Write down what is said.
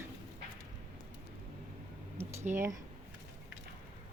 2.